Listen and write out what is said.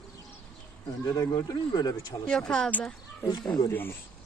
Önceden gördünüz mü böyle bir çalışma? Yok abi. İlk mi görüyorsunuz?